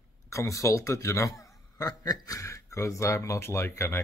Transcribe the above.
consulted, you know, because I'm not like an